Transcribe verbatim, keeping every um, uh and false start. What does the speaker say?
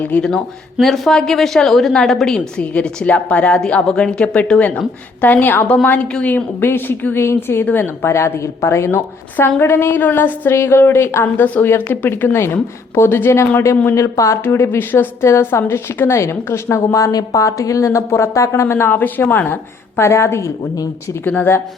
നൽകിയിരുന്നു. നിർഭാഗ്യവശാൽ ഒരു നടപടിയും സ്വീകരിച്ചില്ല. പരാതി അവഗണിക്കപ്പെട്ടുവെന്നും തന്നെ അപമാനിക്കുകയും ഉപേക്ഷിക്കുകയും ചെയ്തുവെന്നും പരാതിയിൽ പറയുന്നു. സംഘടനയിലുള്ള സ്ത്രീകളുടെ അന്തസ് ഉയർത്തിപ്പിടിക്കുന്നതിനും പൊതുജനങ്ങളുടെ മുന്നിൽ പാർട്ടിയുടെ വിശ്വസ്തത സംരക്ഷിക്കുന്നതിനും കൃഷ്ണകുമാറിനെ പാർട്ടിയിൽ നിന്ന് പുറത്താക്കണമെന്ന ആവശ്യമാണ് പരാതിയിൽ ഉന്നയിച്ചിരിക്കുന്നത്.